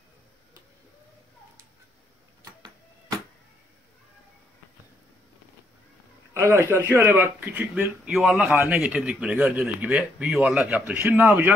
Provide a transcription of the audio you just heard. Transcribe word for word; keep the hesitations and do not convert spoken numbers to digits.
Arkadaşlar şöyle bak, küçük bir yuvarlak haline getirdik bunu. Gördüğünüz gibi bir yuvarlak yaptık. Şimdi ne yapacağız?